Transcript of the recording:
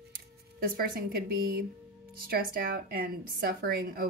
This person could be stressed out and suffering